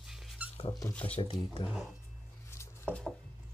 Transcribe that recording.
Papunta siya dito.